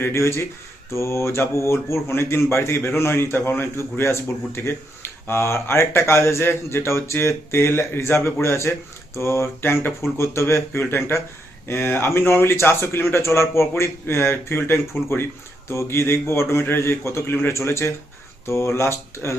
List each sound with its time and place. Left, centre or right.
0.1 s speech: left